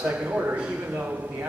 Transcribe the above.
Second order, even though the